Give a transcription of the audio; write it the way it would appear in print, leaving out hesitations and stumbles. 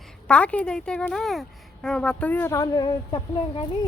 పాకేదైతే కూడా వస్తుంది రాదు చెప్పలేము కానీ.